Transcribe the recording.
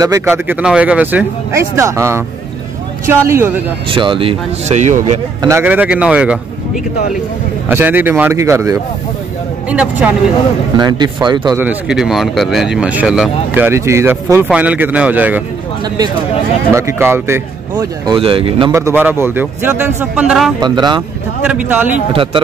भाई, कद कितना होएगा वैसे? इसका? हाँ। 40 होएगा। 40, सही हो गया। नागरे का कितना होएगा? 41। अच्छा, इनकी डिमांड की कर दो? इनका 95। 95,000 इसकी डिमांड कर रहे हैं जी। माशाल्लाह, प्यारी चीज़ है। फुल फाइनल कितने हो जाएगा? 90 का। बाकी कॉल ते हो जाएगी। नंबर दोबारा बोल दो। 0315 15 78 42। 78।